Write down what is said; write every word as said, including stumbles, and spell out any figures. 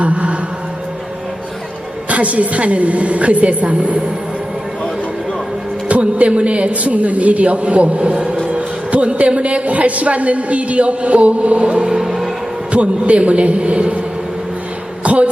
다시 사는 그 세상. 돈 때문에 죽는 일이 없고, 돈 때문에 괄시받는 일이 없고, 돈 때문에.